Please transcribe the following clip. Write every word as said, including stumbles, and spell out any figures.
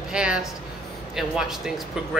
Past and watch things progress.